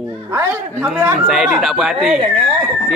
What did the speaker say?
Saya dia tak puas hati.